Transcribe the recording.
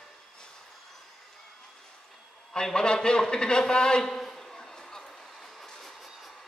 はい、まだ手を振っててください。